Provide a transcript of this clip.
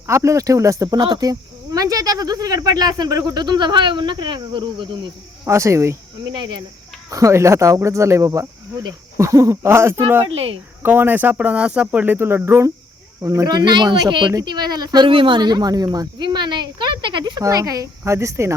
आपल्यालाच ठेवलं असतं, पण आता ते म्हणजे त्याचा दुसरीकडे पडला असेल बरं कुठं. तुमचा भाव आहे म्हणून नखरे नका करू उगं तुम्ही. असंही होय. मी नाही देणार. होय, आता अवघडच झालंय बाबा. हो द्या. आज तुला सापडलंय. कवा नाही सापडा, आज सापडले तुला ड्रोन. विमान ड्रोन नाही हो हे, सापडले. किती वेळ झाला सांगू बरं, विमान. तुम्हाला? विमान, विमान. विमान आहे, कळत नाही का? दिसत नाही का हे? हा, दिसते ना.